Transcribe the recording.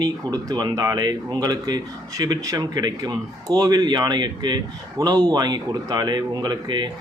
கொடுத்து வந்தாலே உங்களுக்கு சுபிட்சம் கிடைக்கும். கோவில் யானைக்கு உணவு வாங்கி கொடுத்தாலே உங்களுக்கு